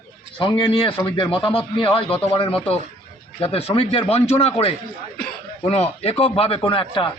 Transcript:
সঙ্গে নিয়ে শ্রমিকদের মতামত নিয়ে হয়। গতবারের মতো যাতে শ্রমিকদের বঞ্চনা করে কোনো এককভাবে কোনো একটা।